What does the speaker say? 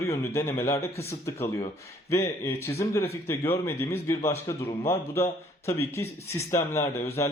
Yönlü denemelerde kısıtlı kalıyor. Ve çizim grafikte görmediğimiz bir başka durum var. Bu da tabii ki sistemlerde özellikle.